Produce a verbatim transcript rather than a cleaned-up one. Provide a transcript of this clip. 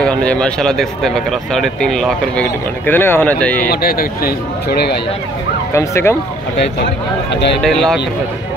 माशाल्लाह देख सकते हैं बकरा साढ़े तीन लाख रुपए की डिमांड है। कितने का होना चाहिए? अढ़ाई तक छोड़ेगा ये, कम से कम अढ़ाई तक, अढ़ाई लाख रुपए तक।